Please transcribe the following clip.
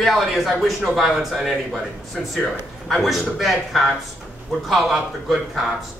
Reality is I wish no violence on anybody, sincerely. I wish the bad cops would call out the good cops.